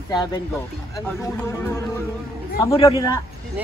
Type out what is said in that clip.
7, go. Kamu daw dira.